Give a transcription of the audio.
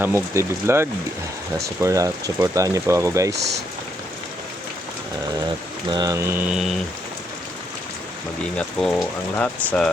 Hamog TV Vlog. Supportahan niyo po ako, guys. At nang mag-ingat po ang lahat sa